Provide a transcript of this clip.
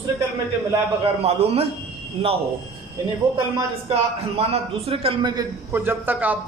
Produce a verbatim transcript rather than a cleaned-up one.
दूसरे कलमे के मिलाए बगैर मालूम ना हो, यानी वो कलमा जिसका माना दूसरे कलमे के को जब तक आप।